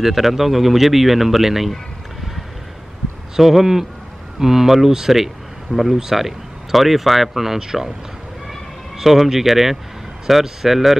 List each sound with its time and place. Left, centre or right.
0.0 s speech: centre
3.3 s speech: centre
7.5 s speech: centre
8.5 s a sound: centre
10.4 s speech: centre